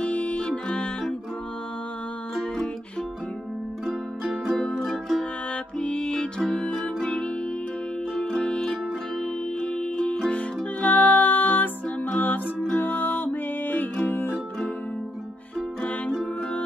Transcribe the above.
And bright, you look happy to meet me. Blossom of snow, may you bloom and grow.